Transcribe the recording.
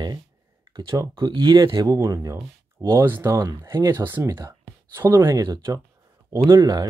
그쵸? 그 일의 대부분은요. was done, 행해졌습니다. 손으로 행해졌죠. 오늘날.